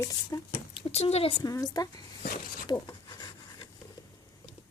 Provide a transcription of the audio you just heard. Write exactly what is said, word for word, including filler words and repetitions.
İkisi de. Üçüncü resmimiz de bu.